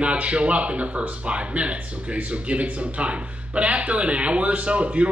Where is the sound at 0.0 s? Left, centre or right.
Right.